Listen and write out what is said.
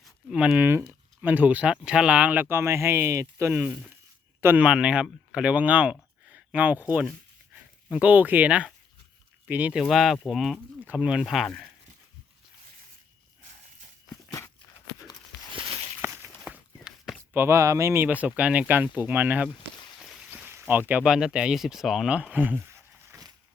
มันถูกชะล้างแล้วก็ไม่ให้ต้นมันนะครับเขาเรียกว่าเง่าโค่น มันก็โอเคนะ ปีนี้ถือว่าผมคำนวณผ่าน เพราะว่าไม่มีประสบการณ์ในการปลูกมันนะครับ ออกจากบ้านตั้งแต่อายุ12เนาะ